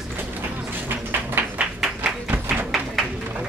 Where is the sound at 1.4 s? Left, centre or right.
Right.